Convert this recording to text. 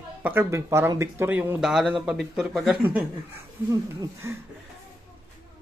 Pa-curve eh. Parang victory yung daanan ng pa-victory pag ganun.